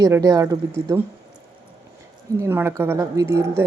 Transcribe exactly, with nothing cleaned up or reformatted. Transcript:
ಎರಡೇ ಆರ್ಡ್ರ್ ಬಿದ್ದಿದ್ದು. ಇನ್ನೇನು ಮಾಡೋಕ್ಕಾಗಲ್ಲ, ವಿಧಿ ಇಲ್ಲದೆ.